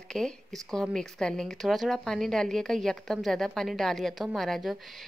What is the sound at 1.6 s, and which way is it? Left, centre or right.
A woman's voice, centre.